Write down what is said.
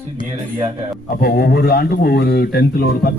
நேரடியாக அப்போ ஒவ்வொரு ஆண்டும் ஒவ்வொரு 10th ஒரு 10.